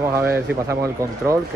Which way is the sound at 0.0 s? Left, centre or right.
Centre.